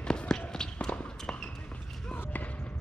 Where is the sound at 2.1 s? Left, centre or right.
Left.